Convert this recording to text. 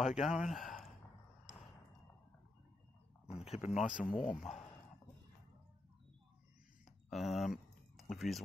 Going and keep it nice and warm. If you're